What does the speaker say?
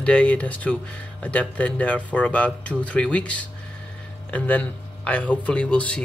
Day it has to adapt in there for about 2-3 weeks, and then I hopefully will see.